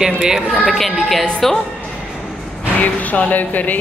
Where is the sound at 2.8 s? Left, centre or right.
Left.